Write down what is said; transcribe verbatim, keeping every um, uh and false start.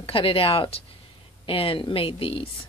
Cut it out and made these.